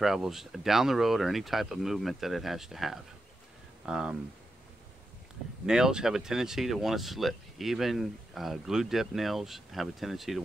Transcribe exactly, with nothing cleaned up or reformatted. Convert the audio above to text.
Travels down the road or any type of movement that it has to have. Um, nails have a tendency to want to slip. Even uh, glue dip nails have a tendency to